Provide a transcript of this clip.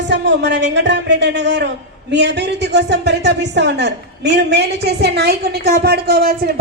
కోసము మన వెంకటరామరెడ్డి అన్న గారు మీ అభివృద్ధి కోసం పరితపిస్తా ఉన్నారు. మీరు మేలు చేసే నాయకుడిని కాపాడుకోవాల్సిన.